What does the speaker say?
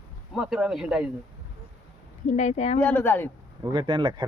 मकरम हिंडायचं. हिंडायचंय आम्हाला. त्याला जाळीत. उगा त्यांना.